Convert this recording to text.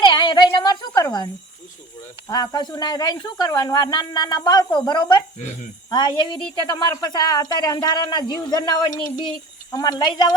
અહીંયા રહીને અમારે શું કરવાનું? હા, કશું ના રહીને શું કરવાનું? આ નાના નાના બાળકો, બરોબર? હા, એવી રીતે તમારે પછી આ અત્યારે અંધારાના જીવ જનાવરની બીક, અમારે લઈ જવા.